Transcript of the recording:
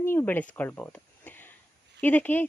ನೀವು ಬೆಳೆಸ್ಕೊಳ್ಬೋದು. ಇದಕ್ಕೆ.